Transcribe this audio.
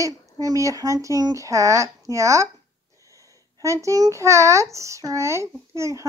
Gonna be a hunting cat. Yep. Hunting cats, right?